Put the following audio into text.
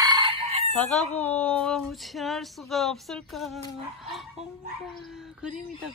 닭하고 친할 수가 없을까. 어머나, 그림이다.